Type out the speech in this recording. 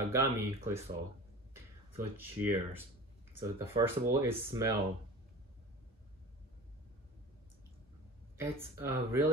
Gummy Crystal. So cheers. So the first of all is smell. It's a really